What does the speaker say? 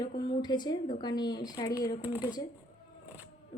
এরকম উঠেছে দোকানে, শাড়ি এরকম উঠেছে।